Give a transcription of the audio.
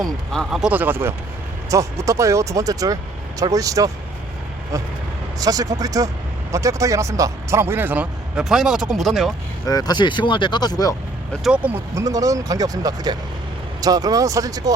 안 뻗어져 가지고요. 자, 무따빠예요. 두 번째 줄 잘 보이시죠? 샤시 콘크리트 다 깨끗하게 해놨습니다. 잘 안 보이네요, 저는. 프라이머가 조금 묻었네요. 다시 시공할 때 깎아주고요. 조금 묻는 거는 관계없습니다, 크게. 자, 그러면 사진 찍고.